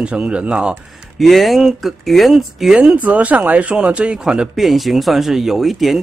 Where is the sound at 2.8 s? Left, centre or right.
Centre.